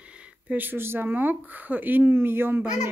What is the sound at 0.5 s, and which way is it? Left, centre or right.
Speech, right.